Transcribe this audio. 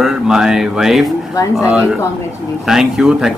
My wife. Once again, congratulations. Thank you.